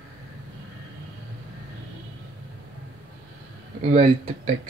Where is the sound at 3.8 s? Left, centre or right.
Right.